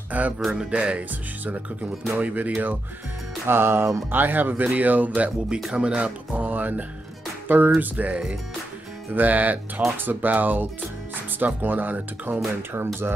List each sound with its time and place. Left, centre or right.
0.1 s speech: right
1.4 s speech: right
3.4 s speech: right
4.1 s speech: right
5.7 s speech: right
5.9 s speech: right
7.4 s speech: right
7.8 s speech: right
12.7 s speech: right